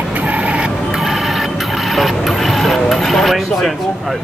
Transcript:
Flame sensor. All right.